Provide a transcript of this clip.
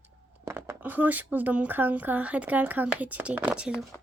Hoş buldum kanka. Hadi gel kanka, içeriye geçelim.